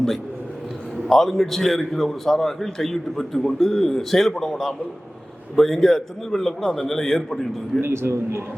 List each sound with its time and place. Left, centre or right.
1.0 s a man's voice: centre
7.8 s a man's voice: right